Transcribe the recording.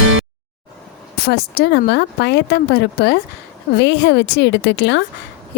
First நம்ம பயத்தம்பருப்பை வேக வச்சு எடுத்துக்கலாம்.